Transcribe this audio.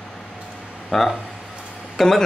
Đó. Cái mức.